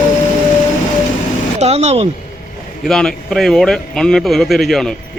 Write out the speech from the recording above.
താന്നാ പോന്നു. ഇതാണ് ഇത്രയും ഓട് മണ്ണിട്ട് നികത്തിയിരിക്കുകയാണ്.